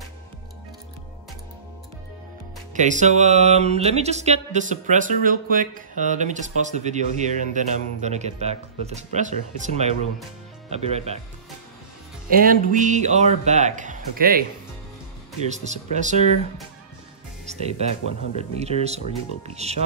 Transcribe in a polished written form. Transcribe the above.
Okay, so let me just get the suppressor real quick. Let me just pause the video here and then I'm gonna get back with the suppressor. It's in my room. I'll be right back. And we are back. Okay, here's the suppressor. Stay back 100 meters or you will be shot.